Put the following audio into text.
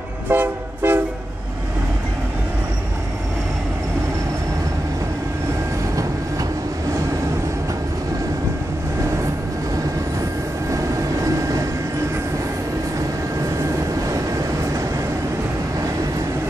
(no speech)